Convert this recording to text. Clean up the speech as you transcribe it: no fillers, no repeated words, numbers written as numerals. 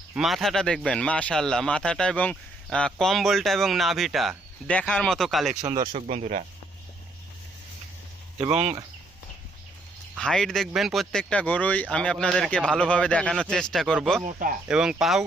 মাথাটা দেখবেন মাশাআল্লাহ, মাথাটা এবং কম্বলটা এবং নাভিটা দেখার মতো কালেকশন দর্শক বন্ধুরা। এবং হাইট দেখবেন প্রত্যেকটা গরুই আমি আপনাদেরকে ভালোভাবে দেখানোর চেষ্টা করব। এবং পাও।